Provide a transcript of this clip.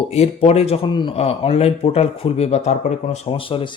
এরপরে যখন online portal খুলবে বা তারপরে কোনো সমস্যা হলে।